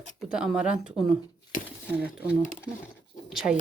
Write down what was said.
Bu da amarant unu. Evet, unu. Çayı.